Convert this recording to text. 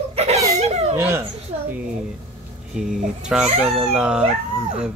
Yeah, he traveled a lot and.